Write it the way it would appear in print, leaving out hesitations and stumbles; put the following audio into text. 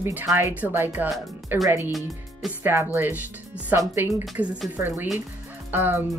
Be tied to like already established something because this is for League.